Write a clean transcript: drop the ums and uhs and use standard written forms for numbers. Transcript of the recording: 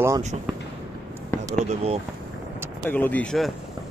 Lancio. Però devo... Che lo dice, eh?